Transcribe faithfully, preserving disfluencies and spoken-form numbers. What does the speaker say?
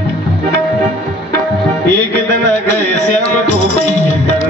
एक दिन गए श्याम गोपी के घर।